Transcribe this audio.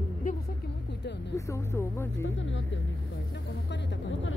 でもさっきもう一個いたよね。嘘嘘、マジ？二つになったよね、一回。なんか分かれた感じ。分かれ